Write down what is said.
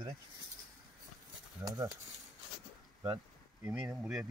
Direkt. Birader, ben eminim buraya.